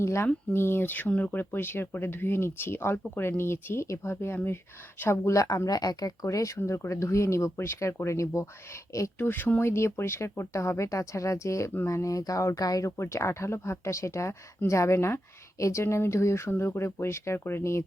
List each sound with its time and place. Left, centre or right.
0.0 s speech: left
6.2 s speech: left
6.6 s speech: left
9.1 s speech: left
13.0 s speech: left